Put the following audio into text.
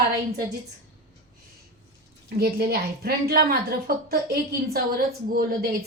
12 इंचाचीच घेतलेले आहे. फ्रंटला मात्र फक्त 1 इंचावरच गोल द्यायचा.